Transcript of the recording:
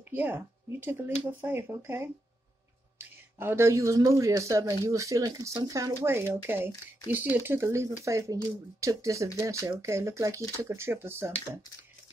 Yeah, you took a leap of faith, okay? Although you was moody or something, you was feeling some kind of way, okay? You still took a leap of faith and you took this adventure, okay? Looked like you took a trip or something.